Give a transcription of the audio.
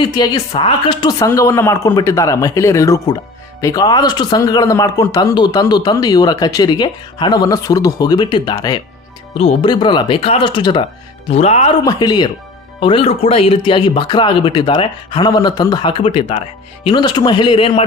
ರೀತಿಯಾಗಿ ಸಾಕಷ್ಟು ಸಂಘವನ್ನು ಮಾಡ್ಕೊಂಡು ಬಿಟ್ಟಿದ್ದಾರೆ ಮಹಿಳೆಯರೆಲ್ಲರೂ ಕೂಡ. ಬೇಕಾದಷ್ಟು ಸಂಘಗಳನ್ನು ಮಾಡ್ಕೊಂಡು ತಂದು ತಂದು ತಂದು ಇವರ ಕಚೇರಿಗೆ ಹಣವನ್ನು ಸುರಿದು ಹೋಗಿಬಿಟ್ಟಿದ್ದಾರೆ. ಅದು ಒಬ್ಬರಿಬ್ಬರಲ್ಲ, ಬೇಕಾದಷ್ಟು ಜನ, ನೂರಾರು ಮಹಿಳೆಯರು ಅವರೆಲ್ಲರೂ ಕೂಡ ಈ ರೀತಿಯಾಗಿ ಬಕ್ರ ಆಗಿಬಿಟ್ಟಿದ್ದಾರೆ, ಹಣವನ್ನು ತಂದು ಹಾಕಿಬಿಟ್ಟಿದ್ದಾರೆ. ಇನ್ನೊಂದಷ್ಟು ಮಹಿಳೆಯರು ಏನು